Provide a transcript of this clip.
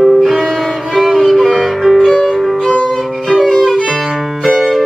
(no speech)